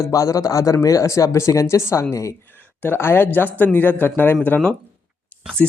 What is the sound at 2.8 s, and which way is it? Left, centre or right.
Speech, left.